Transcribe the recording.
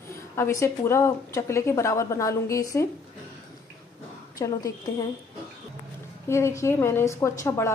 अब इसे पूरा चकले के बराबर बना लूँगी इसे। चलो देखते हैं। ये देखिए मैंने इसको अच्छा बड़ा।